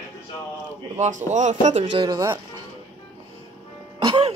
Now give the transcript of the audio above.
We lost a lot of feathers out of that.